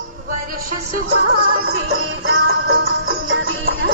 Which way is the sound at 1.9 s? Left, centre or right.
Right.